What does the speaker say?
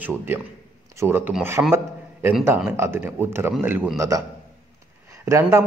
ചോദ്യം. സൂറത്ത് മുഹമ്മദ് എന്താണ് അതിന് ഉത്തരം നൽകുന്നത്? രണ്ടാമത്തെ.